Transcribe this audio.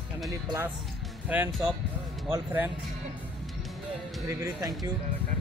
Family plus friends of all friends, very very thank you.